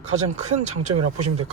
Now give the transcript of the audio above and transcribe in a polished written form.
가장 큰 장점이라 보시면 될 것.